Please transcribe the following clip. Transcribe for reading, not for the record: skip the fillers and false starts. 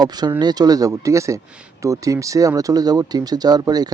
অপশনে চলে যাব, ঠিক আছে? তো থিমসে আমরা চলে যাব। থিমসে যাওয়ার পরে এখানে।